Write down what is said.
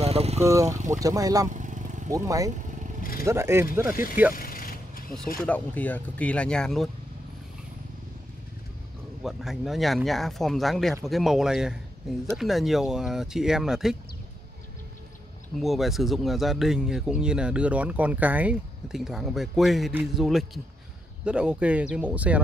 Là động cơ 1.25, 4 máy, rất là êm, rất là tiết kiệm. Số tự động thì cực kỳ là nhàn luôn. Vận hành nó nhàn nhã, form dáng đẹp và cái màu này rất là nhiều chị em là thích mua về sử dụng gia đình cũng như là đưa đón con cái, thỉnh thoảng về quê đi du lịch, rất là ok cái mẫu xe.